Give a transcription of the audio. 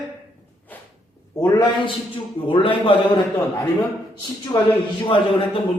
온라인 10주, 온라인 과정을 했던 아니면 10주 과정, 2주 과정을 했던